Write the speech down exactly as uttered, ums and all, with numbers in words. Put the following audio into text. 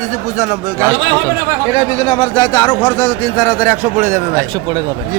পঁচানব্বই। এটা পিছনে আমার যাইতে আরো খরচ আছে তিন চার হাজার, একশো পড়ে যাবে ভাই। একশো পড়ে যাবে। জি।